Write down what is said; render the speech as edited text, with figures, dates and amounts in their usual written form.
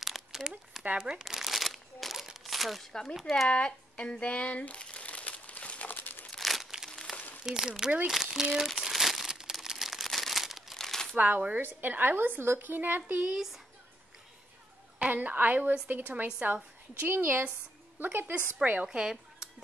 They're like fabric. So she got me that. And then these really cute flowers. And I was looking at these and I was thinking to myself, genius, look at this spray, okay?